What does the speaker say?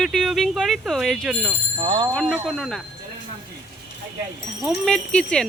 YouTubing করি তো এর জন্য, অন্য কোনো না। Homemade kitchen.